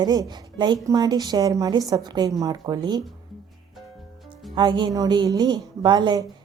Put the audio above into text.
Like ಮಾಡಿ, share ಮಾಡಿ, subscribe ಮಾಡ್ಕೊಳ್ಳಿ. ಹಾಗೆ ನೋಡಿ, ಇಲ್ಲಿ ಬಾಳೆ.